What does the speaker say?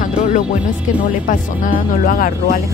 Lo bueno es que no le pasó nada, no lo agarró Alejandro.